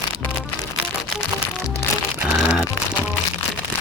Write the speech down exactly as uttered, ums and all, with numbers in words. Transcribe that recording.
At.